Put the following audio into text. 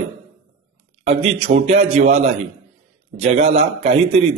अगदी छोट्या जीवालाही जगाला काहीतरी.